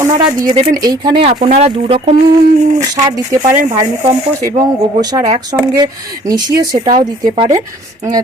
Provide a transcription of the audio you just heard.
আপনারা দিয়ে দেবেন। এইখানে আপনারা দুরকম সার দিতে পারেন, ভার্মিকম্পোস্ট এবং গোবর সার একসঙ্গে মিশিয়ে সেটাও দিতে পারেন।